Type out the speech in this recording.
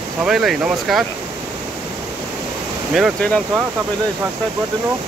सबैलाई नमस्कार। मेरो च्यानल छ, तपाईँले सब्सक्राइब गरिदिनु।